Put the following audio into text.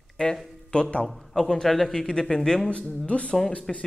É total. Ao contrário daqui que dependemos do som específico.